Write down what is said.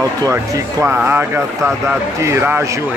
Eu tô aqui com a Agatha da Tiraggio.